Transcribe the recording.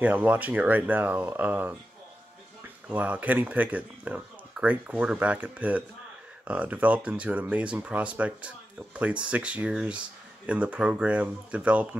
Yeah, I'm watching it right now. Wow, Kenny Pickett, great quarterback at Pitt, developed into an amazing prospect, played 6 years in the program, developed.